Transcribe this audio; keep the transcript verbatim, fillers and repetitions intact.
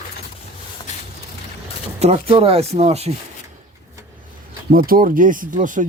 Тракторець наш. Мотор десять лошадей.